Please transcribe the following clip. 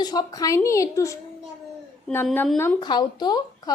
সব খাইনি, একটু নাম নাম নাম খাও তো, খাও।